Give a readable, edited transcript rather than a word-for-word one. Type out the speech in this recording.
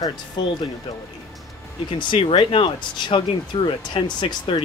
Cart's folding ability. You can see right now it's chugging through a 10630.